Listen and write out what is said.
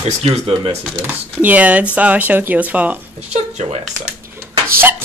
Excuse the messy desk. Yeah, it's all Shokio's fault. Shut your ass up. Shut